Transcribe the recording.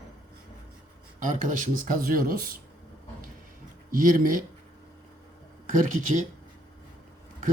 Arkadaşımız kazıyoruz. 20, 42,